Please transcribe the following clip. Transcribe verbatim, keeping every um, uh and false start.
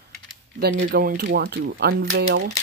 Then you're going to want to unveil.